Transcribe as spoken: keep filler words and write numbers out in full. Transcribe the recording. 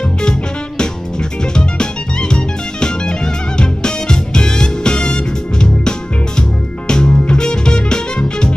(no speech)